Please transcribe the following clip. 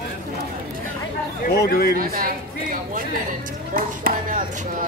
Hold, ladies. Got 1 minute. First time out.